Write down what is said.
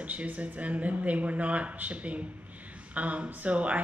Massachusetts, and that they were not shipping. So I